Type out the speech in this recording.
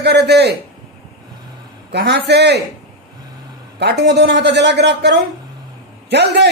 करे थे? कहाँ से? काटूंगा दोनों हाथ, जला के राख करूं। चल दे।